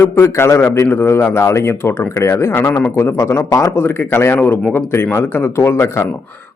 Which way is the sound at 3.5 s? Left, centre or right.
Left.